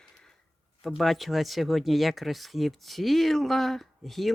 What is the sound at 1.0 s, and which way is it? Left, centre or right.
Speech, centre.